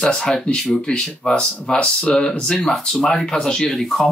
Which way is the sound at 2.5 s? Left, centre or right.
Centre.